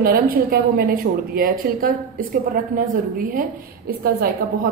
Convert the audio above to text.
नरम छिलका है वो मैंने छोड़ दिया है। छिलका इसके ऊपर रखना ज़रूरी है, इसका जायका बहुत।